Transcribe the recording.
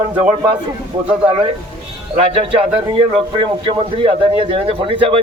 जवळपास पोचत आलोय. राज्याचे आदरणीय लोकप्रिय मुख्यमंत्री आदरणीय देवेंद्र फडणवीस साहेबांच्या.